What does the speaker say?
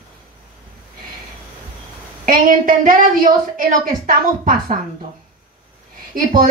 En entender a Dios en lo que estamos pasando. Y poder